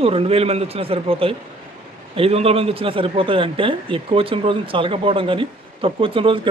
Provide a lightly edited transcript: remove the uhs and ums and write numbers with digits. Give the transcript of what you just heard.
2000 మంది వచ్చినా సరిపోతాయి, 500 మంది వచ్చినా సరిపోతాయి. అంటే ఎక్కువ వచ్చిన రోజు చలకపోవడం కానీ తక్కువ వచ్చిన రోజు.